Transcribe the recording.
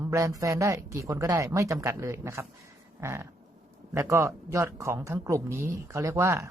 แบรนด์แฟนได้กี่คนก็ได้ไม่จำกัดเลยนะครับ แล้วก็ยอดของทั้งกลุ่มนี้เขาเรียกว่า